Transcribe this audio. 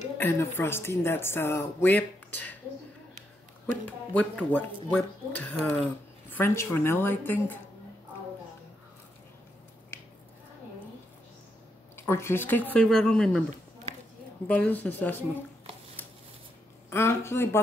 And a frosting that's whipped French vanilla, I think. Or cheesecake flavor, I don't remember. But this is sesame. I actually bought